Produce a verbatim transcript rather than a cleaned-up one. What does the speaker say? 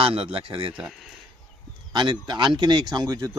अंदाज लक्षात घ्यायचा. आणि आणखीन एक सांगू इच्छितो.